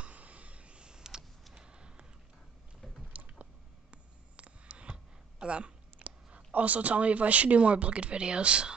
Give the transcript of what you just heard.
Okay. Also, tell me if I should do more Blooket videos.